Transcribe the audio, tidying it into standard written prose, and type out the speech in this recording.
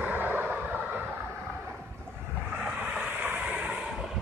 (no speech)